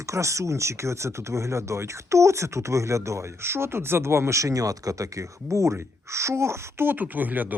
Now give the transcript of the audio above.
Красунчики оце тут виглядають. Хто це тут виглядає? Що тут за два мишенятка таких? Бурий. Що, хто тут виглядає?